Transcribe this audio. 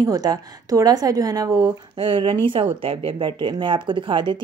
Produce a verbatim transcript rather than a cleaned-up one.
होता, थोड़ा सा जो है ना वो रनी सा होता है बैटर। मैं आपको दिखा देती।